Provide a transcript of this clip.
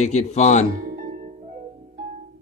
Make it fun.